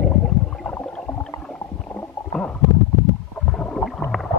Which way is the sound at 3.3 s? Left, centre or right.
Centre.